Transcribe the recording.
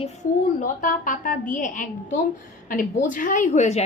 ফুল লতা পাতা দিয়ে একদম মানে বোঝাই হয়ে যায়।